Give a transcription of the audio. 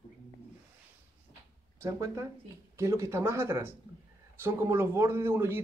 ¿Se dan cuenta? Sí. ¿Qué es lo que está más atrás? Son como los bordes de un hoyito.